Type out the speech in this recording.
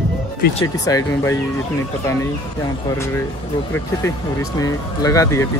पीछे की साइड में भाई इतने पता नहीं यहाँ पर रोक रखे थे और इसने लगा दिए।